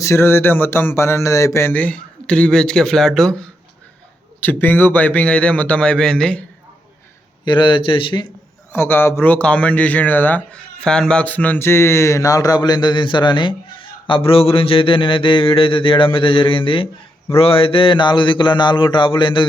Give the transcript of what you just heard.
ఈరోజు అయితే మొత్తం పని అనేది అయిపోయింది. 3 BHK flat chipping piping అయితే మొత్తం అయిపోయింది. ఈరోజు వచ్చేసి ఒక బ్రో కామెంట్ చేసిండు కదా, ఫ్యాన్ బాక్స్ నుంచి 4 ట్రాపులు ఎంత తీస్తారని. ఆ బ్రో గురించి అయితే నేనైతే వీడియో అయితే తీయడం అయితే జరిగింది. బ్రో అయితే 4 దిక్కుల 4 ట్రాపులు ఎందుకు